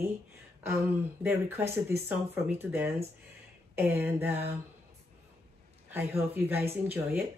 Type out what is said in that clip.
They requested this song for me to dance, and I hope you guys enjoy it.